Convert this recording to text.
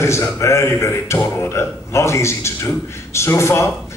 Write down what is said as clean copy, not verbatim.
Is a very, very tall order, not easy to do. So far,